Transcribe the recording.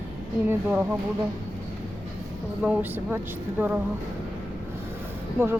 І недорого буде. В Новусі, бачите, дорого. Може, в